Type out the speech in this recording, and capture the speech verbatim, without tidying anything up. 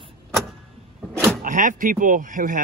I have people who have